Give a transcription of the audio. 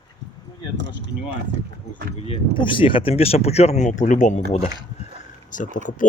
Ну, є трошки нюансів по кузову є. По всіх, а тим більше по чорному по-любому буде. Це по капоту.